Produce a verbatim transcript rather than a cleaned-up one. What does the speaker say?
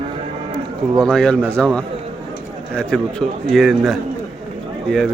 Kurbana gelmez ama eti butu yerinde diyebilirim.